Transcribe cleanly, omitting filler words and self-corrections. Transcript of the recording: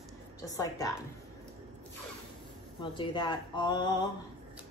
Just like that. We'll do that all.